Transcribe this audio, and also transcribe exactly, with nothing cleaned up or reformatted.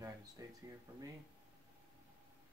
United States here for me.